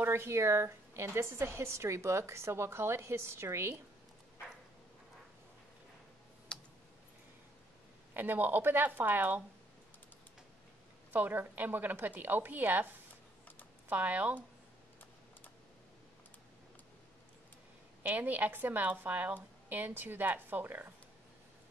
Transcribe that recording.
Folder here, and this is a history book, so we'll call it history. And then we'll open that file folder, and we're going to put the OPF file and the XML file into that folder.